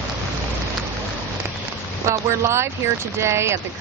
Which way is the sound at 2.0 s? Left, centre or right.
Right.